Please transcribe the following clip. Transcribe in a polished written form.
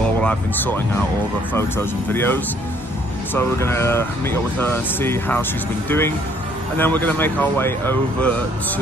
While I've been sorting out all the photos and videos. So we're gonna meet up with her and see how she's been doing. And then we're gonna make our way over